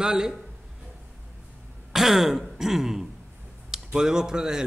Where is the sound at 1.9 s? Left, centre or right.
Centre.